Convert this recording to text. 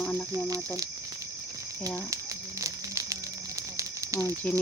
Anak niya, mga tol. Kaya, oh, Jenny.